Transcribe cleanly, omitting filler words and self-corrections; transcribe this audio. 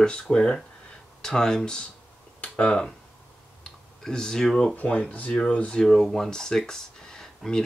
Square times 0.0016 meter.